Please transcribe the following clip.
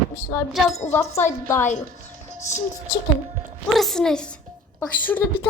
Yapmışlar. Biraz uzatsaydı daha iyi. Şimdi çekin. Burası neresi? Bak şurada bir tane.